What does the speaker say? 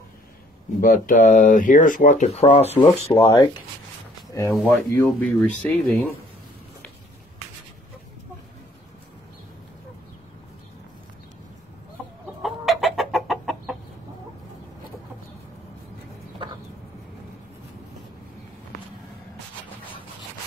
But here's what the cross looks like and what you'll be receiving.